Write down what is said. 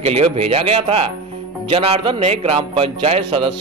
के लिए भेजा गया था। जनार्दन ने ग्राम पंचायत सदस्य।